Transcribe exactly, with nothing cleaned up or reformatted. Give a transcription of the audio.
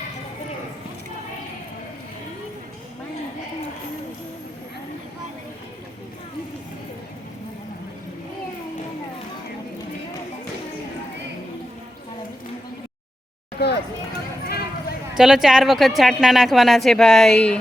ચલો, ચાર વખત છાંટના નાખવાના છે ભાઈ.